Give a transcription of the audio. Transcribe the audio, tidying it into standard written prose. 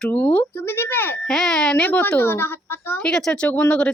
2। তুমি দিবে? হ্যাঁ, নেবো তো। হাত পাতো। ঠিক আছে, চোখ বন্ধ করে।